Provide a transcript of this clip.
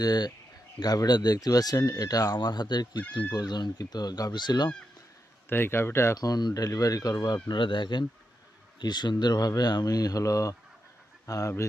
যে গাভীটা দেখতে পাচ্ছেন, এটা আমার হাতের কৃত্রিম প্রজননকৃত গাভী ছিল। তাই গাভীটা এখন ডেলিভারি করবো। আপনারা দেখেন কি সুন্দরভাবে আমি হলো।